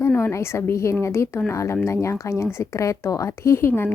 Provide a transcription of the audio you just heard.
Ganon ay sabihin nga dito na alam na niya ang kanyang sikreto at hihingan.